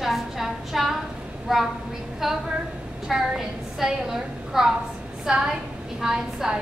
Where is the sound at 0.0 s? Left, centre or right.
Centre.